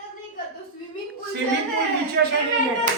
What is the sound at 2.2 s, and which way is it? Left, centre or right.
Speech, right.